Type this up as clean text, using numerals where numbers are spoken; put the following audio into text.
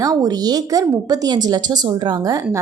ஒரு ஏக்கர் 35 லட்சம் சொல்கிறாங்க.